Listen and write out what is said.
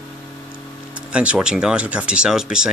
Thanks for watching, guys. Look after yourselves. Be safe.